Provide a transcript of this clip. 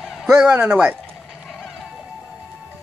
Quick running away.